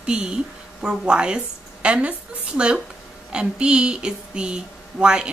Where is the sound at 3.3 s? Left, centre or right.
Centre.